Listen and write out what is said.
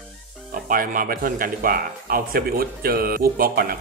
ต่อไปมา battle กันดีกว่า เอาเซบิอุสเจอวูฟบ็อกก่อนนะ